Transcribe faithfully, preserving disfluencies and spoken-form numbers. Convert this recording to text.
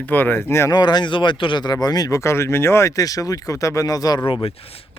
Порець. Ні, ну організувати теж треба вміти, бо кажуть мені: "Ай, ти Шелудько, в тебе Назар робить".